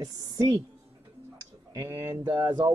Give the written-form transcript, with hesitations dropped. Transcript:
C. And as always,